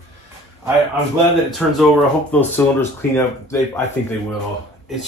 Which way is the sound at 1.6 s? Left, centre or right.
Centre.